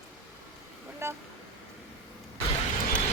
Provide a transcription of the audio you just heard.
ഉണ്ടോ?